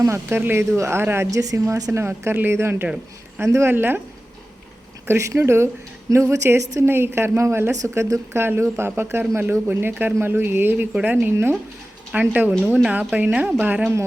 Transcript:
అక్కర్లేదు, ఆ రాజ్య సింహాసనం అక్కర్లేదు అంటాడు. అందువల్ల కృష్ణుడు నువ్వు చేస్తున్న ఈ కర్మ వల్ల సుఖ దుఃఖాలు, పాపకర్మలు, పుణ్యకర్మలు ఏవి కూడా నిన్ను అంటవు, నువ్వు నా పైన భారం.